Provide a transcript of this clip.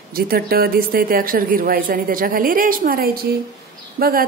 जिथं ट दिसतंय ते अक्षर गिरवायचं आणि त्याच्या खाली रेष मारायची. बघा.